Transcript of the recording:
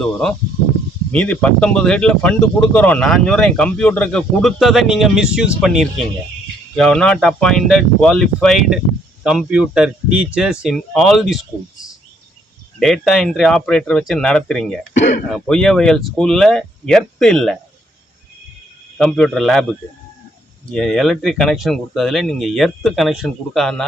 வரும். மீதி 19 ஹெட்டில் ஃபண்டு கொடுக்குறோம். நான் சொல்கிறேன், கம்ப்யூட்டருக்கு கொடுத்ததை நீங்கள் மிஸ்யூஸ் பண்ணியிருக்கீங்க. You have not appointed qualified computer teachers in all the schools. Data entry operator வச்சு நடத்துறீங்க. பொய்யவயல் ஸ்கூலில் எர்த்து இல்லை. கம்ப்யூட்டர் லேபுக்கு எலக்ட்ரிக் கனெக்ஷன் கொடுத்ததுல நீங்கள் எர்த்து கனெக்ஷன் கொடுக்காதனால.